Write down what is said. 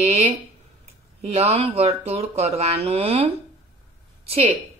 લંબ વર્તુળ કરવાનું છે.